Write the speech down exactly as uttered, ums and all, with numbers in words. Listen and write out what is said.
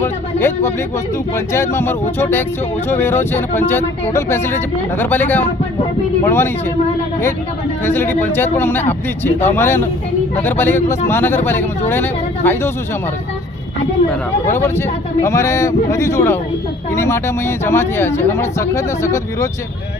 એ જ પબ્લિક વસ્તુ પંચાયતમાં અમારો ઓછો ટેક્સ છે, ઓછો વેરો છે અને પંચાયત ટોટલ ફેસિલિટી નગરપાલિકા મળવાની છે, એ જ ફેસિલિટી પંચાયત પણ અમને આપતી જ છે. તો અમારે નગરપાલિકા પ્લસ મહાનગરપાલિકામાં જોડાઈને ફાયદો શું છે અમારે? બરાબર. બરોબર છે. અમારે નથી જોડાવવું, એની માટે અમે અહીંયા જમા થયા છે અને અમારે સખત ને સખત વિરોધ છે.